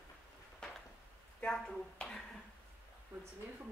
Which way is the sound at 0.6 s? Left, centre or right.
Centre.